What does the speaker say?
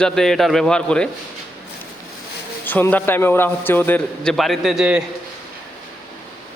যাতে এটার ব্যবহার করে। সন্ধ্যার টাইমে ওরা হচ্ছে ওদের যে বাড়িতে যে।